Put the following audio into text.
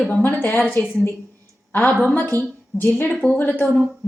బొమ్మను తయారు చేసింది. ఆ బొమ్మకి జిల్లెడు పువ్వులతోనూ.